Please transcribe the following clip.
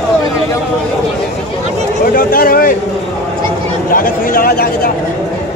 Doctor जाके सुई लगा, जाके जा।